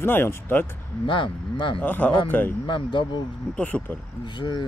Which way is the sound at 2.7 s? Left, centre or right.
Left.